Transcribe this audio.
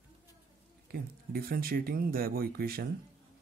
Okay, differentiating the above equation.